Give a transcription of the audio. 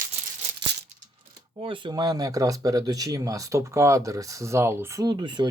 Ось у мене якраз перед очима стоп-кадр з залу суду.